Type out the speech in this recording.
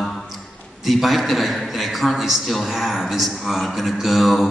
The bike that I currently still have is going to go.